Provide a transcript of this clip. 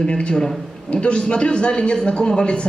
Актера. Тоже смотрю, в зале нет знакомого лица.